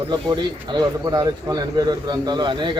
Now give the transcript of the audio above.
వడ్లపూడి, అలాగే Vadlapudi RH colony 87 ప్రాంతాల్లో అనేక